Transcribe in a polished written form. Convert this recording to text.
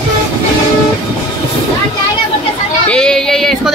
ये इसको।